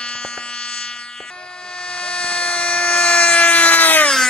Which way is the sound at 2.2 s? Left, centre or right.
Left.